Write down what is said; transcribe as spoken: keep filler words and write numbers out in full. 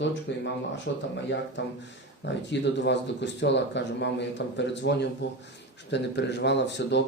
Дочкою, мама, а що там, а як там? Навіть їду до вас до костьола, кажу, мамо, я там передзвоню, бо щоб ти не переживала, все добре.